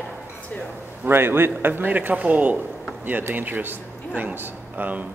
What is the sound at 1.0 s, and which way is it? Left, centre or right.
Speech, right.